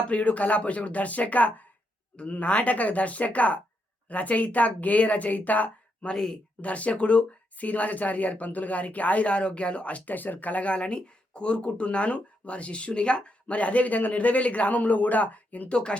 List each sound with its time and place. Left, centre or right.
0.1 s speech: left
15.7 s speech: centre